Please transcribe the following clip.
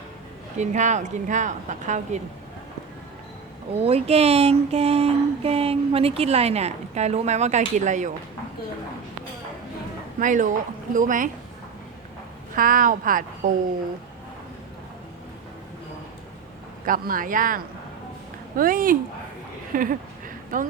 กินข้าว กินข้าว ตักข้าวกิน โอ้ยเก่งเก่งเก่งวันนี้กินอะไรเนี่ยกายรู้ไหมว่ากายกินอะไรอยู่ ไม่รู้ รู้ไหม ข้าวผัดปู กับหมาย่าง เฮ้ย ต้อง